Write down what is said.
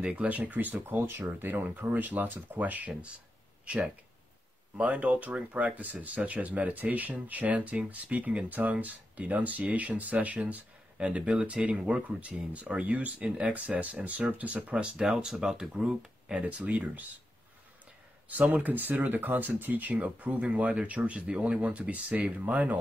The Iglesia Ni Cristo culture, they don't encourage lots of questions. Check. Mind-altering practices such as meditation, chanting, speaking in tongues, denunciation sessions, and debilitating work routines are used in excess and serve to suppress doubts about the group and its leaders. Some would consider the constant teaching of proving why their church is the only one to be saved mind-altering.